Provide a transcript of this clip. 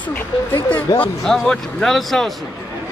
Tek tek. Ha, canın sağ olsun.